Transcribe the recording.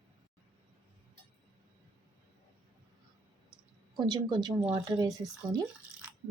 కొంచెం కొంచెం వాటర్ వేసేసుకొని.